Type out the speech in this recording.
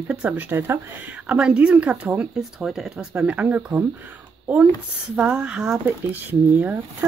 Pizza bestellt habe. Aber in diesem Karton ist heute etwas bei mir angekommen. Und zwar habe ich mir,